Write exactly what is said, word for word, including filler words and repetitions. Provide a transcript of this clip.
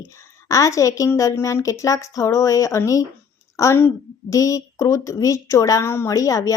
આ ચેકિંગ દરમિયાન કેટલાક સ્થળોએ અની અનધિકૃત વીજ જોડાણો મળી આવ્યા.